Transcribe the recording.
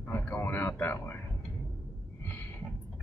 Not going out that way.